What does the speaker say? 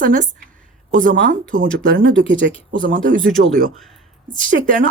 O zaman tomurcuklarını dökecek. O zaman da üzücü oluyor. Çiçeklerini